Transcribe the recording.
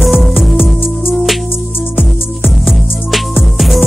(no speech)